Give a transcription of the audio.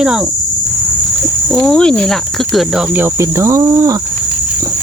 พี่น้อง โอ้ย นี่ล่ะ คือเกิดดอกเดียวเป็นเนาะ